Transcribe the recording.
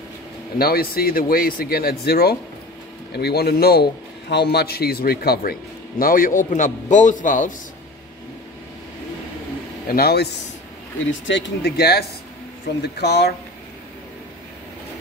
And now you see the way is again at zero, and we want to know how much he's recovering. Now you open up both valves, and now it is taking the gas from the car.